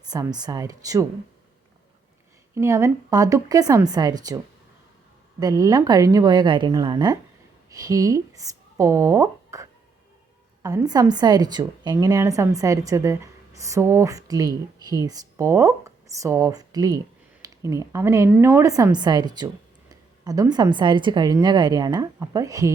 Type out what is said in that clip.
സംസാരിച്ചു. ഇനി അവൻ പതുക്കെ സംസാരിച്ചു. ഇതെല്ലാം കഴിഞ്ഞു പോയ കാര്യങ്ങളാണ്. He spoke, അവൻ സംസാരിച്ചു. എങ്ങനെയാണ് സംസാരിച്ചത്? Softly. He spoke softly. ഇനി അവൻ എന്നോട് സംസാരിച്ചു. അതും സംസാരിച്ച് കഴിഞ്ഞ കാര്യമാണ്. അപ്പോൾ ഹി.